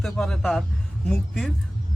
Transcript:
পারে তার মুক্তির।